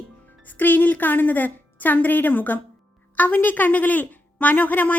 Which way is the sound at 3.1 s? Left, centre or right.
Left.